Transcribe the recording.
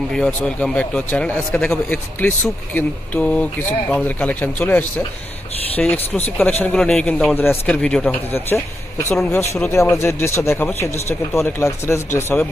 Viewers, welcome back to our channel. আজকে দেখাবো exclusive কিন্তু কিছু আমাদের কালেকশন চলে আসছে, সেই এক্সক্লুসিভ কালেকশনগুলো নিয়ে কিন্তু আমাদের আজকের ভিডিওটা হতে যাচ্ছে। তো চলুন ভিউয়ার্স, শুরুতে আমরা যে ড্রেসটা দেখাবো সেই ড্রেসটা কিন্তু অনেক লাক্সারিয়াস ড্রেস হবে।